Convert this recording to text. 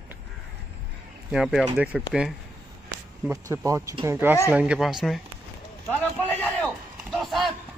यहाँ पे आप देख सकते हैं बच्चे पहुँच चुके हैं क्लास लाइन के पास में।